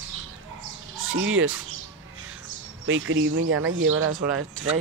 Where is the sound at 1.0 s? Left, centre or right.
Right.